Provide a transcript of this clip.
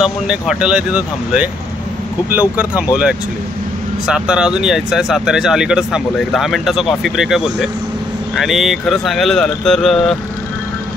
म्हणून एक हॉटेल आहे, तिथं थांबलो आहे. खूप लवकर थांबवलं ॲक्च्युली. सातारा अजून यायचं आहे, साताऱ्याच्या अलीकडेच थांबवलं. एक 10 मिनिटाचा कॉफी ब्रेक आहे बोलले. आणि खरं सांगायला झालं तर.